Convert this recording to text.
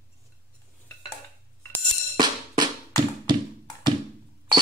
(no speech)